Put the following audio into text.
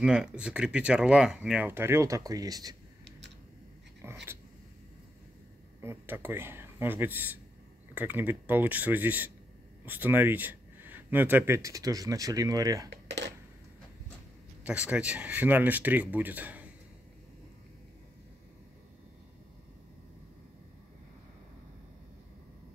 Нужно закрепить орла. У меня вот орел такой есть. Вот такой. Может быть, как-нибудь получится его здесь установить. Но это опять-таки тоже в начале января. Так сказать, финальный штрих будет.